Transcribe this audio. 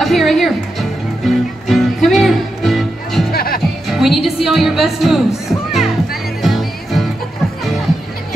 Up here, right here. Come here. We need to see all your best moves.